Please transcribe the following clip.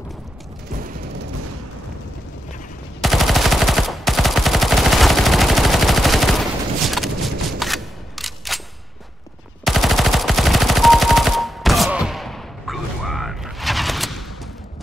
Good one.